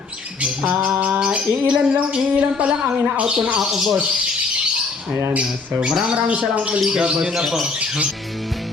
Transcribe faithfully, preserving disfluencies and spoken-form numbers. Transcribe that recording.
Ah, iilan lang, iilan pa lang ang ina-out ko na ako, boss. Ayan, ah. So maraming maraming salamat ulit kay boss. Love you na po.